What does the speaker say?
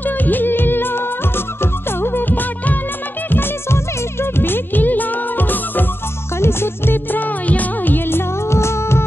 ಇಲ್ಲಿಲ್ಲ, ಲವ್ ಪಾಠ ನಮಗೆ ಕಲಿಸೋ ಮೇಷ್ಟ್ರು ಬೇಕಿಲ್ಲ, ಕಲಿಸುತ್ತೆ ಪ್ರಾಯ ಎಲ್ಲ.